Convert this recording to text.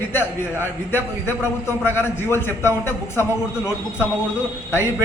విద్యా ప్రభుత్వం ప్రకారం జీవోలు చెప్తా ఉంటే బుక్స్ అమ్మకూడదు, నోట్ బుక్స్ అమ్మకూడదు, టై.